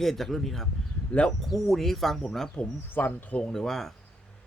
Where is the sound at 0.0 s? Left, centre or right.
Centre.